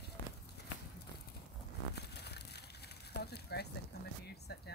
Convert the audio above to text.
I'll just Grace that come if you sat down.